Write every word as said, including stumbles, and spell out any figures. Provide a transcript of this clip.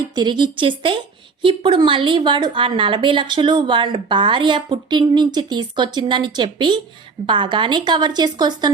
తిరిగి ఇచ్చేస్తే ఇప్పుడు మళ్ళీ వాడు ఆ నలభై లక్షలు వాళ్ళ భార్య పుట్టింటి నుంచి తీసుకొచ్చిందని చెప్పి బాగానే కవర్ చేసుకొస్తున్నాడు.